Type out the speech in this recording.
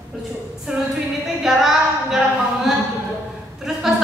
Lucu. Selucu ini teh jarang, jarang banget gitu. Terus pas.